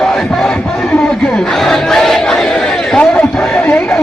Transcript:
பதவி நமக்கு. காவல்துறையை எங்கள்.